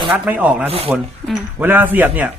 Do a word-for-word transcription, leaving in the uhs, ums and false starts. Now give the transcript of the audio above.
งัดไม่ออกนะทุกคน อืม เวลาเสียบเนี่ย